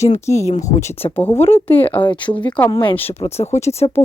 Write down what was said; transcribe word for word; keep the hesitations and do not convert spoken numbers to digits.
Жінки, їм хочеться поговорити, чоловікам менше про це хочеться поговорити.